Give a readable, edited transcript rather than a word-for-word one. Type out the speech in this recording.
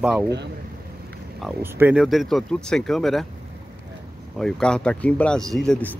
Baú. Os pneus dele estão tudo sem câmera, né? Olha, o carro tá aqui em Brasília,